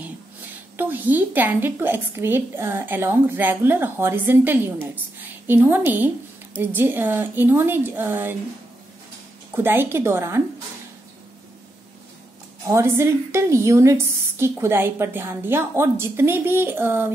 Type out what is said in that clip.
हैं। तो he tended to excavate along regular horizontal units. इन्होंने खुदाई के दौरान हॉरिजॉन्टल यूनिट्स की खुदाई पर ध्यान दिया और जितने भी